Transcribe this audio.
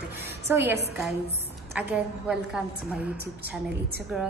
So yes guys, again, welcome to my YouTube channel. It's your girl.